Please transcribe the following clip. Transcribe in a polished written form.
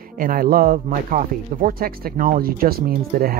And I love my coffee. The Vortex technology just means that it